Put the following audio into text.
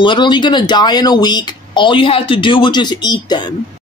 Literally gonna die in a week. All you have to do is just eat them.